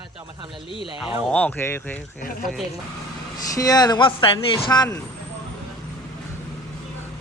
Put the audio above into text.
จะเอามาทำแรลลี่แล้ว อ๋อโอเคโอเคโอเคโอเค โปรเจกต์ เชี่ยนึกว่าแซนเนชั่น